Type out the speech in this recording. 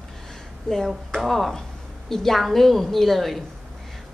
แล้วก็อีกอย่างหนึ่งนี่เลย